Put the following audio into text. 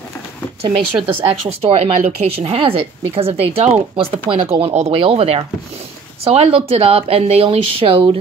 to make sure this actual store in my location has it, because if they don't, what's the point of going all the way over there? So I looked it up, and they only showed